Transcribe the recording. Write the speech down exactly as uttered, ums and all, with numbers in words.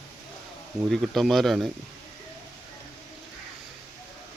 മൂരിക്കുട്ടന്മാരാണ്.